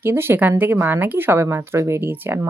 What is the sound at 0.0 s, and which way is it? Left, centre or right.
Speech, right.